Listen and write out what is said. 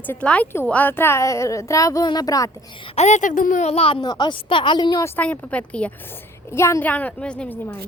Лайків, але треба було набрати. Але я так думаю, ладно, але в нього остання попытка є. Я Андріана, ми з ним знімаємо.